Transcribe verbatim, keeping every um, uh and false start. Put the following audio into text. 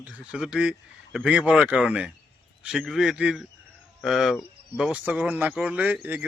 সেতুটি ভেঙে পড়ার কারণে শীঘ্রই এটির আহ, ব্যবস্থা গ্রহণ না করলে এই।